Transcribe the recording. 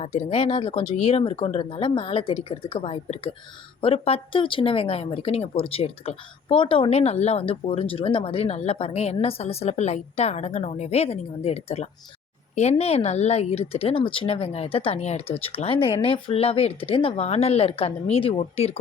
மாற்றிடுங்க. ஏன்னா அதில் கொஞ்சம் ஈரம் இருக்குன்றதுனால மேலே தெறிக்கிறதுக்கு வாய்ப்பு இருக்குது. ஒரு 10 சின்ன வெங்காயம் வரைக்கும் நீங்கள் பொரித்து எடுத்துக்கலாம். போட்ட உடனே நல்லா வந்து பொரிஞ்சிரும். இந்த மாதிரி நல்லா பாருங்கள், எண்ணெய் சலசலப்பு லைட்டாக அடங்கின உடனேவே இதை நீங்கள் வந்து எடுத்துடலாம். எண்ணெயை நல்லா இருத்துட்டு நம்ம சின்ன வெங்காயத்தை தனியாக எடுத்து வச்சுக்கலாம். இந்த எண்ணெயை ஃபுல்லாகவே எடுத்துகிட்டு இந்த வாணலில் இருக்க அந்த மீதி ஒட்டி இருக்கும்.